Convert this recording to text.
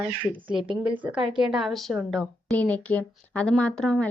Sleeping pills കഴിക്കേണ്ട ആവശ്യമുണ്ടോ അലീനയ്ക്ക്? അതുമാത്രമല്ല.